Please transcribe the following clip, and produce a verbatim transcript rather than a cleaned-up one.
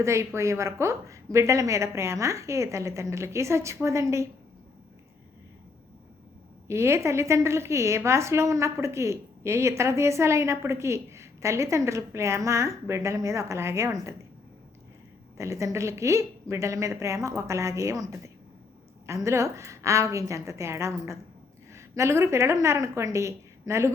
అయిపోయే వరకు బిడ్డల మీద ప్రేమ ఏ తల్లిదండ్రులకి చచ్చిపోదండి. ఏ తల్లిదండ్రులకి ఏ భాషలో ఉన్నప్పటికీ, ఏ ఇతర దేశాలు అయినప్పటికీ తల్లిదండ్రుల ప్రేమ బిడ్డల మీద ఒకలాగే ఉంటుంది. తల్లిదండ్రులకి బిడ్డల మీద ప్రేమ ఒకలాగే ఉంటుంది. అందులో ఆవగించంత తేడా ఉండదు. నలుగురు పిల్లలు ఉన్నారనుకోండి, నలుగురు.